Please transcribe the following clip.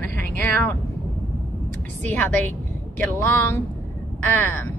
Hang out, see how they get along.